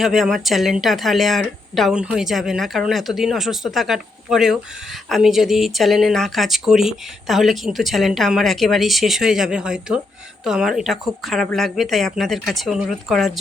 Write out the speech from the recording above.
হবে আমার চ্যানেলটা তাহলে আর ডাউন হয়ে যাবে না, কারণ এতদিন অসুস্থ থাকার পরেও আমি যদি চ্যানেলে না কাজ করি তাহলে কিন্তু চ্যানেলটা আমার একেবারেই শেষ হয়ে যাবে হয়তো। তো আমার এটা খুব খারাপ লাগবে, তাই আপনাদের কাছে অনুরোধ করার।